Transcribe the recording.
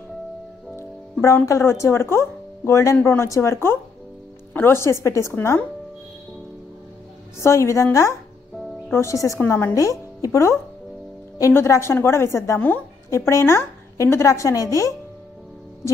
Brown colour వచ్చే వరకు, golden brown వచ్చే వరకు రోస్ట్ చేసి పెట్టేసుకుందాం. సో ఈ విధంగా రోస్ట్ చేసేసుకుందామండి. ఇప్పుడు ఎండు ద్రాక్షను కూడా వేసేద్దాము. ఎప్పుడైనా ఎండు ద్రాక్ష అనేది